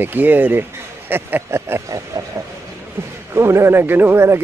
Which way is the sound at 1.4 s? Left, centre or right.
Right.